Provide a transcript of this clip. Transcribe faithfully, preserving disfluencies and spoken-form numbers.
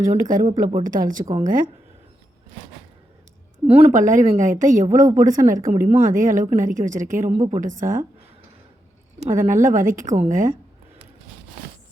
கொஞ்சோண்டு கருவேப்பிலை போட்டு தாளிச்சுக்கோங்க. மூணு பல்லாரி வெங்காயத்தை எவ்வளவு பொடுசாக நறுக்க முடியுமோ அதே அளவுக்கு நறுக்கி வச்சுருக்கேன், ரொம்ப பொடுசாக. அதை நல்லா வதக்கிக்கோங்க.